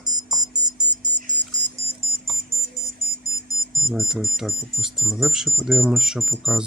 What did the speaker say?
Давайте ось так опустимо глибше, подивимося, що показує.